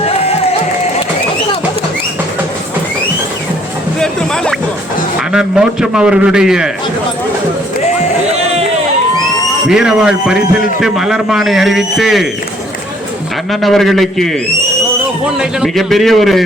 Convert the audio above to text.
அண்ணன் மோட்சம் அவர்களுடைய வீரவாள் பரிசளித்து மலர்மானை அறிவித்து அண்ணன் அவர்களுக்கு மிகப்பெரிய ஒரு